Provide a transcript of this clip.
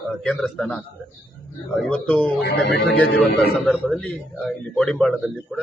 ಕೇಂದ್ರ ಸ್ಥಾನ ಆಗ್ತದೆ. ಇವತ್ತು ಹಿಂದೆ ಮೀಟರ್ ಗೇಜ್ ಇರುವಂತಹ ಸಂದರ್ಭದಲ್ಲಿ ಇಲ್ಲಿ ಕೋಡಿಂಬಾಳದಲ್ಲಿ ಕೂಡ.